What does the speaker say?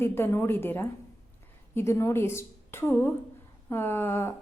ನೋಡಿದ್ದೀರಾ? ಇದು ನೋಡಿ ಎಷ್ಟು.